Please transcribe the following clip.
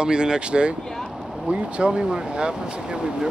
Me the next day? Yeah. Will you tell me when it happens again? We've never.